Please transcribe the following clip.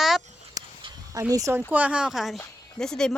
บ อันนี้สวนครัวเฮาค่ะเดี๋ยวสิได้มา